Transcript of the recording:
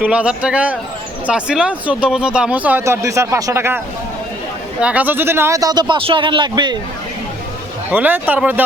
16,000 টাকা চাচ্ছিল, 14 পর্যন্ত দাম হচ্ছে, হয়তো আর 2-4-500 টাকা, 1000 যদি না হয় তাও তো 500 এখন লাগবে, হলে তারপরে।